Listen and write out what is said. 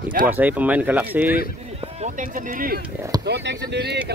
Dikuasai pemain Galaxy. Soteng sendiri. Ya. Soteng sendiri.